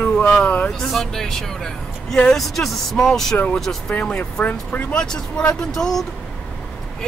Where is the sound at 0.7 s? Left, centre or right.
Centre.